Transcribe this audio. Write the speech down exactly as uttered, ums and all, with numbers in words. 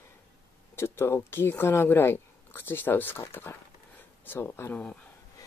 ちょっと大きいかなぐらい、靴下薄かったから。そう、あの、